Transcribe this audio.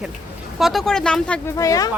কত করে দাম থাকবে ভাইয়া?